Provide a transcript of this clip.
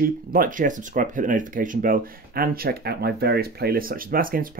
Like, share, subscribe, hit the notification bell, and check out my various playlists such as Maths Games